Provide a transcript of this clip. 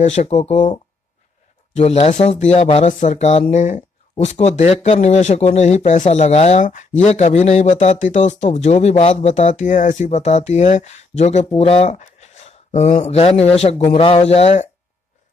निवेशकों को जो लाइसेंस दिया भारत सरकार ने, उसको देखकर निवेशकों ने ही पैसा लगाया, ये कभी नहीं बताती। दोस्तों जो भी बात बताती है ऐसी बताती है जो कि पूरा गैर निवेशक गुमराह हो जाए।